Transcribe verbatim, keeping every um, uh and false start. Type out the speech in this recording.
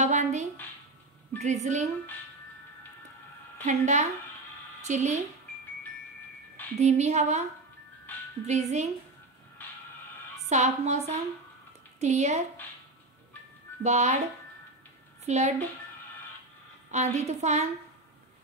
बूंदाबांदी, ड्रिजलिंग, ठंडा, चिली, धीमी हवा, ब्रीजिंग, साफ मौसम, क्लियर, बाढ़, फ्लड, आंधी तूफान।